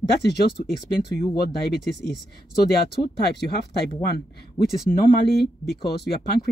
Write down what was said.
That is just to explain to you what diabetes is. So there are two types. You have type 1, which is normally because your pancreas